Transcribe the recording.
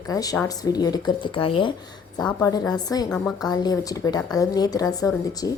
Shorts video எடுக்கிறதுக்காக. சாப்பாடு ரசம் எங்கள் அம்மா காலையிலேயே வச்சுட்டு போயிட்டாங்க. அதாவது நேற்று ரசம் இருந்துச்சு.